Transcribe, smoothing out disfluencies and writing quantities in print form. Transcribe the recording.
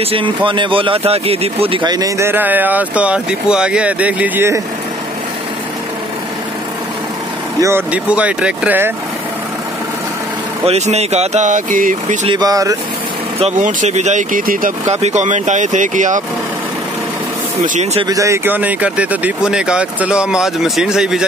इस इन्फो ने बोला था कि दीपू दिखाई नहीं दे रहा है आज, तो आज दीपू आ गया है, देख लीजिए। ये और दीपू का ही ट्रैक्टर है। और इसने ही कहा था कि पिछली बार जब ऊंट से बिजाई की थी तब काफ़ी कमेंट आए थे कि आप मशीन से बिजाई क्यों नहीं करते, तो दीपू ने कहा चलो हम आज मशीन से ही बिजाई।